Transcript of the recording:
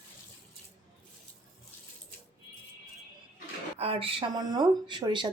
আর সামান্য সরিষা।